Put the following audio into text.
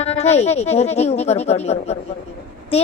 થઈ ધરતી ઉપર પડ્યો.